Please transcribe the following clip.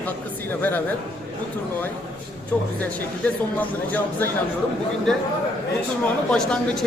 Katkısıyla beraber bu turnuvayı çok güzel şekilde sonlandıracağımıza inanıyorum. Bugün de bu turnuvanın başlangıcı.